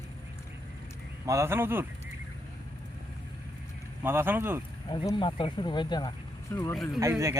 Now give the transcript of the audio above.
মজা আছে না হুজুর? মজা আছে না হুজুর? একদম মাত্র শুরু হইতে না। শুরু করে।